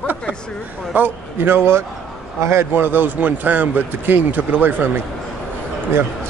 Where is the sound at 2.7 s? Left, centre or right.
Right.